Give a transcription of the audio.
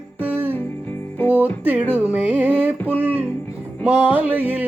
பூத்திடுமே புல் மாலையில்.